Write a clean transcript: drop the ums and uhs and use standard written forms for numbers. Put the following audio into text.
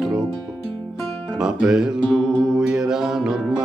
Troppo, ma per lui era normale.